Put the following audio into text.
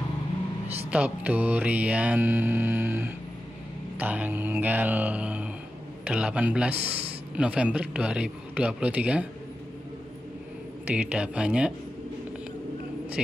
Stok durian tanggal 18 November 2023 tidak banyak.